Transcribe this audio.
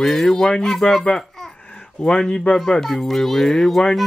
Wanyi baba, wanyi baba do we, wanyi.